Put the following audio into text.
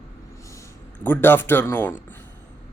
Good afternoon.